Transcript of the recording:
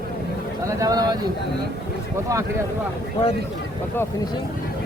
তাহলে যাবে না বাজি। কত আখেরি আছে? কত ফিনিশিং?